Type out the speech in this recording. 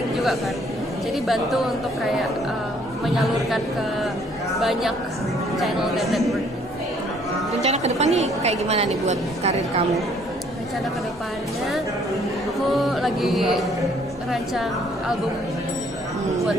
Juga kan. Jadi bantu untuk kayak menyalurkan ke banyak channel dan network. Rencana ke depan nih kayak gimana nih buat karir kamu? Rencana kedepannya aku lagi rancang album buat.